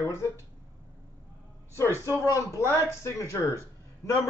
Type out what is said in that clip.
What is it? Sorry, silver on black signatures. Number